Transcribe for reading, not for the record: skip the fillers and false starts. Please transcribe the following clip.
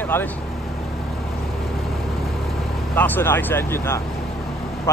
That is. That's a nice engine, that.